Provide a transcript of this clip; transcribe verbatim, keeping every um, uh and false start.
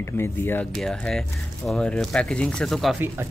में दिया गया है और पैकेजिंग से तो काफ़ी।